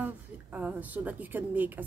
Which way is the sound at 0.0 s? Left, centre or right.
Centre.